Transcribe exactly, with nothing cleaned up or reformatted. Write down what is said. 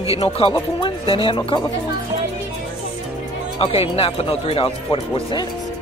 Get no colorful ones? They didn't have no colorful ones? Okay, not for no three dollars and forty-four cents.